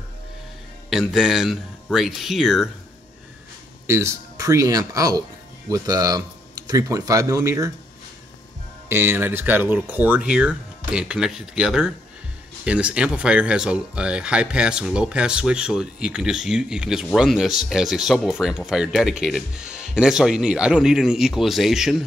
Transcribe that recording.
And then right here is preamp out with a 3.5 millimeter. And I just got a little cord here and connected together. And this amplifier has a high pass and low pass switch, so you can just run this as a subwoofer amplifier dedicated. And that's all you need. I don't need any equalization.